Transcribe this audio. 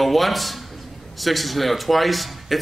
Once, 6 is going to go twice.